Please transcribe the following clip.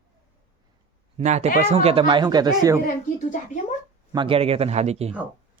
ના, તે પછી શું કહેતા માય, શું કહેતા સેવ? એમ કીધું ચા પીએ મોં. માં ઘેર ઘેર તને હાદી કી. હવ.